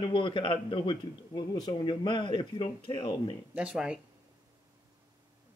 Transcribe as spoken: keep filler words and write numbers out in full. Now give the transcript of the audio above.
In the world can I know what you, what's on your mind if you don't tell me? That's right.